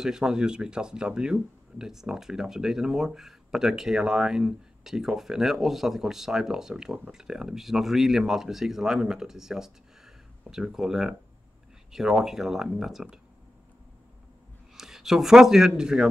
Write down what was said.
This one used to be Clustal W. It's not really up to date anymore. But there are K-align, T-coffee, and there's also something called PSI-BLAST I will talk about at the end, which is not really a multiple sequence alignment method. It's just what we call a hierarchical alignment method. So first you have to figure out